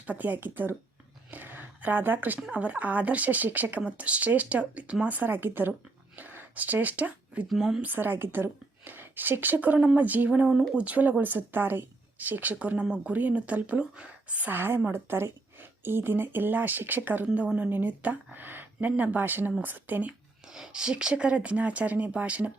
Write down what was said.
ರಾಷ್ಟ್ರಪತಿಯಾಗಿದ್ದರು. ರಾಧಾಕೃಷ್ಣನ್ ಅವರ ಆದರ್ಶ ಶಿಕ್ಷಕ ಮತ್ತು ಶ್ರೇಷ್ಠ ವಿದ್ವಾಂಸರಾಗಿದ್ದರು. ಶಿಕ್ಷಕರು ನಮ್ಮ ಜೀವನವನ್ನು ಉಜ್ವಲಗೊಳಿಸುತ್ತಾರೆ. ಶಿಕ್ಷಕರು ನಮ್ಮ ಗುರಿಯನ್ನು ತಲುಪಲು ಸಹಾಯ ಮಾಡುತ್ತಾರೆ. ಈ ದಿನ ಎಲ್ಲ ಶಿಕ್ಷಕ ವೃಂದವನ್ನು ನೆನೆಯುತ್ತಾ ನನ್ನ ಭಾಷಣ ಮುಗಿಸುತ್ತೇನೆ. ಶಿಕ್ಷಕರ ದಿನಾಚರಣೆ ಭಾಷಣ.